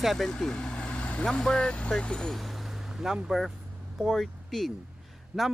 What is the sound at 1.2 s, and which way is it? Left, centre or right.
Speech, centre.